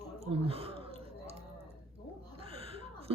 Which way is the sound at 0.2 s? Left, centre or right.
Right.